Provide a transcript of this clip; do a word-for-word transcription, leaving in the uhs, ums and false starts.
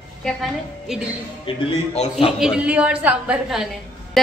क्या खाना है? इडली। इडली और सांभर। इडली और सांभर खाने।